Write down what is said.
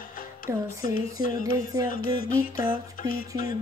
Danser sur des airs de guitare, puis tu.